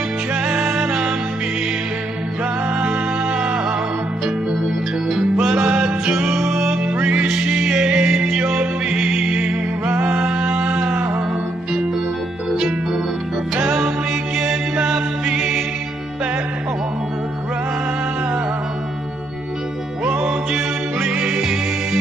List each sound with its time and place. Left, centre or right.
0.3 s music: right
2.8 s music: right
5.1 s music: centre
9.9 s a sound: right
12.5 s music: centre
20.1 s music: centre